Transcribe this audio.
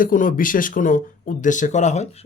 কোনো বিশেষ কোনো উদ্দেশ্যে করা হয়।